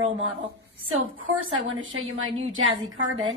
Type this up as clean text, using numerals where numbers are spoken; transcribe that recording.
Role model. So of course I want to show you my new Jazzy Carbon.